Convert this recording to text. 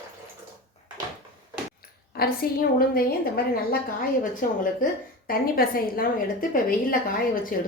அரிசியும் உளுந்தையும் இந்த மாதிரி நல்லா காய வச்சு உங்களுக்கு தண்ணி பசை இல்லாமல் எடுத்து இப்போ வெயிலில் காய வச்சு.